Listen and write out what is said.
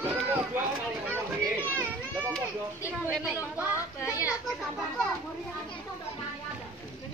Bahaya.